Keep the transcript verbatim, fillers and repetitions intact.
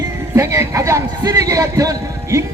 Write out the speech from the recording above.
인생의 가장 쓰레기 같은.